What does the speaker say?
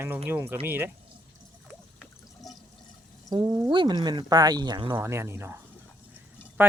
งนกยูงก็มีเด้ อุ้ยมันเป็นปลาอีหยังหนอเนี่ยนี่เนาะ ปลา